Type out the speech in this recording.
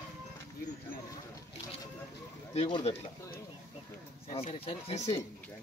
తీయకూడదు అట్లా తీసి.